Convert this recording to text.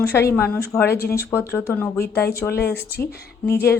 সংসারী মানুষ, ঘরের জিনিসপত্র তো নেবই, তাই চলে এসেছি। নিজের।